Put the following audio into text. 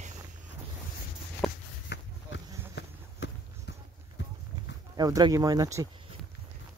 Evo, dragi moji, znači,